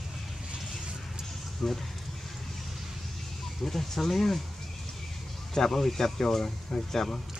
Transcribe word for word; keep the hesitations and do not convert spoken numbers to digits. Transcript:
ងឹតងឹតសាលេចាប់មកវាចាប់ចូលហើយចាប់មក។